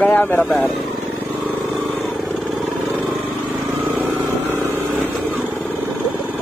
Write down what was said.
गया मेरा पैर।